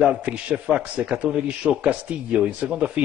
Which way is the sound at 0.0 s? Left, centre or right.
Right.